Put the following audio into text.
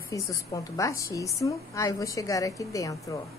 Fiz os pontos baixíssimos, aí vou chegar aqui dentro, ó.